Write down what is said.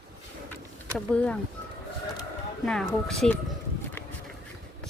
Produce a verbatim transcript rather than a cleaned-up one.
กระเบื้อง หน้าหกสิบ